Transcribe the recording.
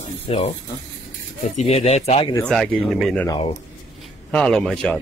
Ja. Wenn Sie mir den zeigen, dann zeige ich Ihnen auch. Hallo, mein Schatz.